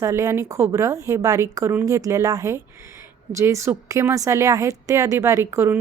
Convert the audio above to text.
मसाले आणि खोबरं हे बारीक करून घेतलेलं आहे. जे सुके मसाले आहेत ते आधी बारीक करून.